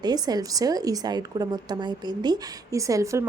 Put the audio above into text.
Shelves ఈ side కూడా మొత్తం అయిపోయింది. ఈ సెల్ఫ్లు.